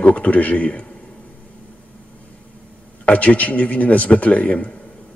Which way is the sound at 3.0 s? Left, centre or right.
Left.